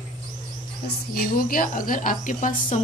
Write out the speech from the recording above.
बस ये हो गया। अगर आपके पास।